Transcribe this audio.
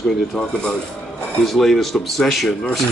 Going to talk about his latest obsession or